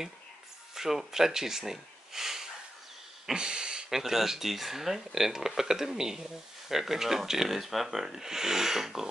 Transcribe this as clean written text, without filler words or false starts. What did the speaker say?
Pra Disney. Pra Disney? A gente vai pra academia. We're going to the gym. No, Today's my birthday. Today we don't go.